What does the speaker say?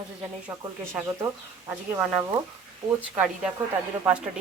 জানাই সকলকে স্বাগত। আজকে বানাবো পোচ কারি। দেখো, তার জন্য 5টা।